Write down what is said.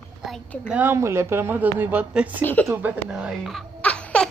Não, mulher, pelo amor de Deus, não me bota nesse youtuber não aí.